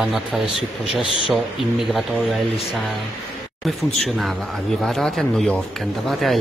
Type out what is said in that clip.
Attraverso il processo immigratorio a Ellis Island. Come funzionava? Arrivavate a New York, andavate a